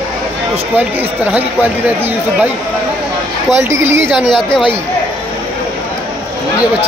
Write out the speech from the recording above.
उस क्वालिटी, इस तरह की क्वालिटी रहती है। यूसुफ भाई क्वालिटी के लिए जाने जाते हैं भाई ये बच्चे।